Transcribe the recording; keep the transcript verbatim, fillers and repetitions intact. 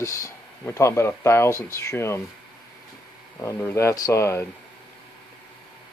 We're talking about a thousandth shim under that side.